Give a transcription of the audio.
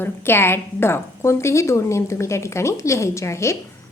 Cat, dog, कोणतेही दोन name तुम्ही त्या ठिकाणी लिहायचे आहेत.